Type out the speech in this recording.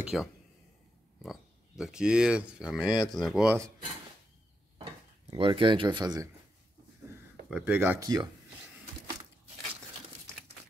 Aqui, ó. Ó, daqui, ferramentas, negócio. Agora o que a gente vai fazer? Vai pegar aqui, ó.